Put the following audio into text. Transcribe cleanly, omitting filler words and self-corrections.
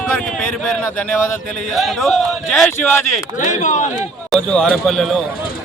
ఒక్కరికి పేరు పేరున ధన్యవాదాలు తెలియజేసుకుంటూ జై శివాజీ. రోజు ఆరేపల్లెలో